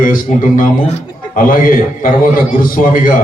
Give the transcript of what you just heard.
వేసుకుంటున్నాము. అలాగే తర్వాత గురుస్వామిగా.